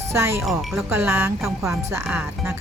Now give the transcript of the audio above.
ไส้ออกแล้วก็ล้างทำความสะอาดนะคะ